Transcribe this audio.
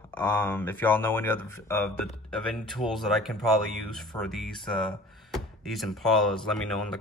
If y'all know any other of any tools that I can probably use for these Impalas, let me know in the